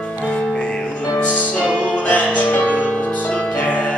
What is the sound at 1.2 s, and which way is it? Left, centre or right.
Music, left.